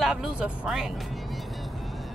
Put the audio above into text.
I lose a friend.